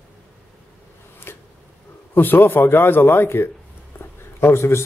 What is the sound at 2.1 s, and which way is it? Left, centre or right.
A man's voice, left.